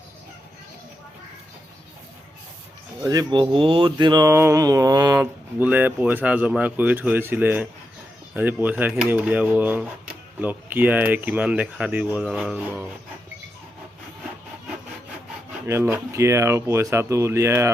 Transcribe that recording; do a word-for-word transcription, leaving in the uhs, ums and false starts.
আজি বহুত দিনৰ মূৰত বোলে পইচা জমা কৰি থৈছিলে, আজি পইচাখিনি উলিয়াব। লক্কীয়াই কিমান দেখা দিব জানো। এই লক্কীয়ে আৰু পইচাটো উলিয়াই।